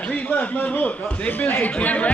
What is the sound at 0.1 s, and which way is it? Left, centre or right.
Speech, left.